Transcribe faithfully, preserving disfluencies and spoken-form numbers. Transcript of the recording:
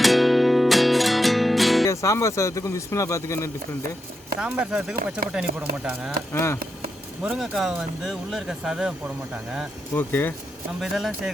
சாம்பார் சாதத்துக்கும் பிஸ்மில்லா பாத்துக்கும் என்ன டிஃப்ரெண்ட்டு? சாம்பார் சாதத்துக்கு பச்சை பட்டாணி போட மாட்டாங்க. ஆ. முருங்கைக்காய் வந்து உள்ளே இருக்க சதை போட மாட்டாங்க. ஓகே. நம்ம இதெல்லாம்.